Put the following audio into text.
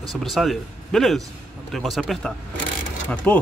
Essa braçadeira. Beleza, o negócio é apertar. Mas, pô,